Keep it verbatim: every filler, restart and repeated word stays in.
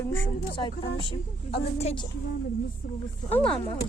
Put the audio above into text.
Koymuşum, sahiplenmişim. Adı Teki. Allah mı?